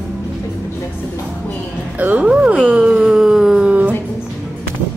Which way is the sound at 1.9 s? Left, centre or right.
Right.